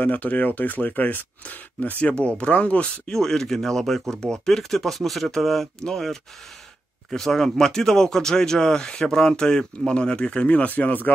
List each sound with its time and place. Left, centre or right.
0.0 s speech: left
3.1 s speech: centre; by 11.1 s left